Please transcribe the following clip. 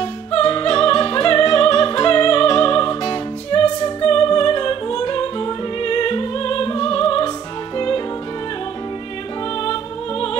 Anda, jalea, jalea, ya se acabó el alboroto y vamos al tiroteo, y vamos.